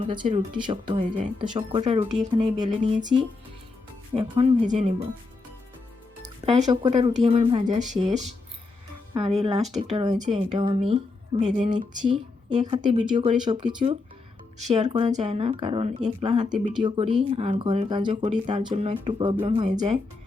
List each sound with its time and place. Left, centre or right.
0.0 s speech: centre
0.9 s speech: right
1.4 s speech: right
4.1 s speech: right
6.4 s speech: right